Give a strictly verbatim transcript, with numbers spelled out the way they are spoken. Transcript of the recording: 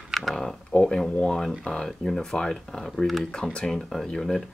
uh, all-in-one, uh, unified, uh, really contained uh, unit.